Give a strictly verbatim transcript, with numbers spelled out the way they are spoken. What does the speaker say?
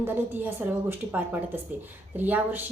आनंदाने ती ह्या सर्व गोष्टी पार पाडत असते. तर यावर्षी.